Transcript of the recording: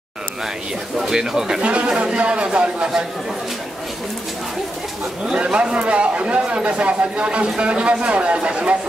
まあいいや、上の方から。まずはお荷物のお客様、先にお通しいただきますようお願いいたします。